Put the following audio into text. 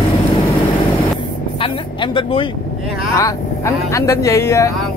Anh em tên Vui. Vậy hả? À, anh tên gì?